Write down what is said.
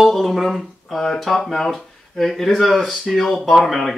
Aluminum top mount. It is a steel bottom mount.